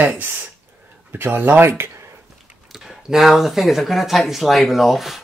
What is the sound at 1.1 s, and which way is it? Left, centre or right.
Speech, right.